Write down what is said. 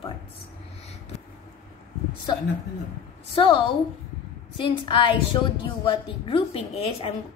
Parts. So since I showed you what the grouping is, I'm